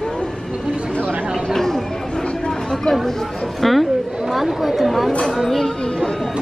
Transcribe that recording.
Какой будет? Манго, это манго, ваниль и...